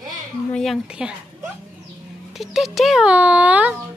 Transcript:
Muaj yeej thiab. Teb teb teb os.